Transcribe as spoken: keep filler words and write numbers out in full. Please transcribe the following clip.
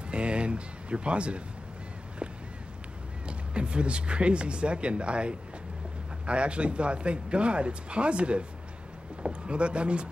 And you're positive. And for this crazy second, I, I actually thought, thank God, it's positive. No, that, that means